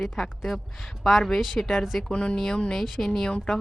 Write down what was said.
থাকতে পারবে সেটার যে কোনো নিয়ম নেই। সেই নিয়মটা।